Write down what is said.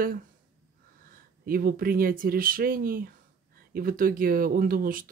Его принятие решений. И в итоге он думал, что